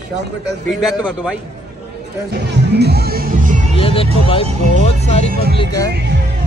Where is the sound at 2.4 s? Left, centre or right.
Right.